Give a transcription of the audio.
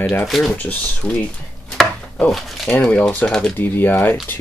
Adapter, which is sweet. Oh, and we also have a DVI to